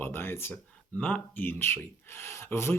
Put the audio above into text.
Покладається на інший. Ви.